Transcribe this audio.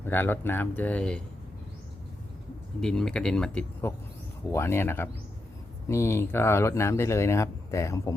เวลารดน้ำจะได้ ดินไม่กระเด็นมาติดพวกหัวเนี่ยนะครับ นี่ก็รดน้ำได้เลยนะครับ แต่ของผม